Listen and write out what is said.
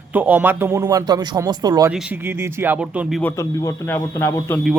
তো অমাধ্যম অনুমান তো আমি সমস্ত লজিক শিখিয়ে দিয়েছি, আবর্তন বিবর্তন, বিবর্তনে আবর্তন, আবর্তন।